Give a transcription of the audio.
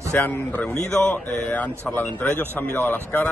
Se han reunido, han charlado entre ellos, se han mirado a las caras.